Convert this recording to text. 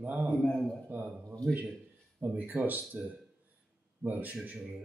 Bha, bha mise, bha mi costa, well, 's e